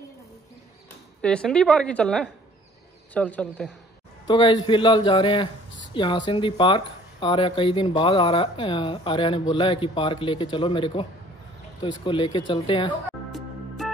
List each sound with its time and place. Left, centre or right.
1.2 s a woman's voice: centre
4.3 s a man's voice: centre
13.3 s music: centre